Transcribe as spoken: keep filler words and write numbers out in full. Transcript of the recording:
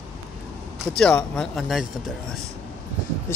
こっちは、ま、案内図になっております。